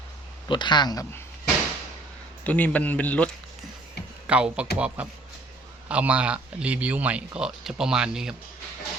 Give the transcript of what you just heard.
รถห้างครับ ตัวนี้มันเป็นรถ เก่าประกอบครับ เอามารีวิวใหม่ก็จะประมาณนี้ครับ